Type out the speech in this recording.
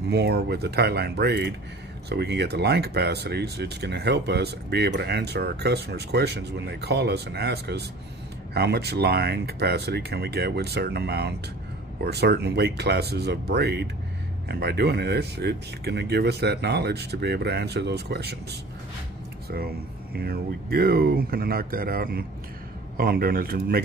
More with the Tightline braid so we can get the line capacities. It's going to help us be able to answer our customers' questions when they call us and ask us how much line capacity can we get with certain amount or certain weight classes of braid. And by doing this, it's going to give us that knowledge to be able to answer those questions. So here we go. I'm going to knock that out, and all I'm doing is making